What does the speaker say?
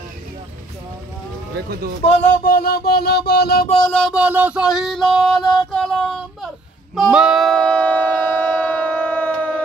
ویکھو دو۔ بولو، بولو، بولو، بولو، بولو، بولو، سخی لال قلندر۔